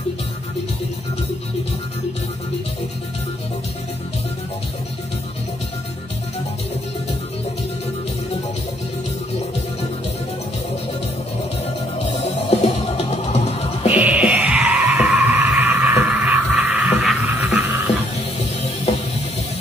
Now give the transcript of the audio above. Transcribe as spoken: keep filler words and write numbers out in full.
(no speech)